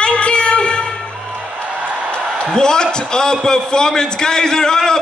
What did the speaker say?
Thank you. What a performance, guys! A round of